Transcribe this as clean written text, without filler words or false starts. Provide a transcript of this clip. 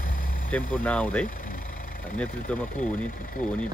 Tempo नआउँदै नेतृत्वमा को हुने को हुने।